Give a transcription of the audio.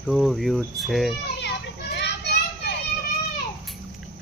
શું વ્યૂ છે.